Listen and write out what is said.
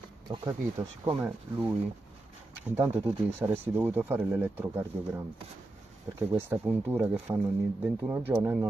Ho capito, siccome lui... Intanto tu ti saresti dovuto fare l'elettrocardiogramma, perché questa puntura che fanno ogni 21 giorni.